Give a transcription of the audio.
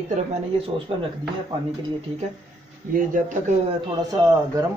एक तरफ मैंने ये सॉसपैन रख दिया है पानी के लिए, ठीक है। ये जब तक थोड़ा सा गर्म।